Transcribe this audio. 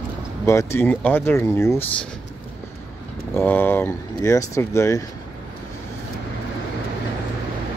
But in other news, yesterday